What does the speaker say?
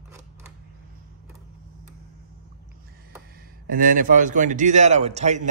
And then if I was going to do that, I would tighten